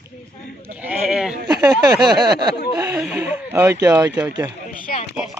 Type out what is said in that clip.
Okay, okay, okay.